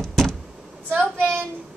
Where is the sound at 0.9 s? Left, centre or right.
Right.